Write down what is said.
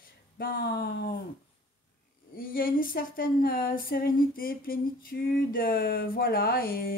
Ben, il y a une certaine sérénité, plénitude, voilà, et